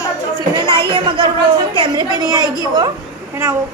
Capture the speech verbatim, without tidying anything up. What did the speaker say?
सिमरन आई है मगर वो कैमरे पे नहीं आएगी वो, है ना वो।